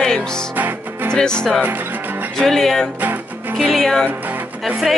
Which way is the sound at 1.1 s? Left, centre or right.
Centre.